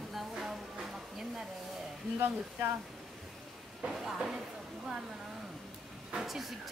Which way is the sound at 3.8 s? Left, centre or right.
Centre.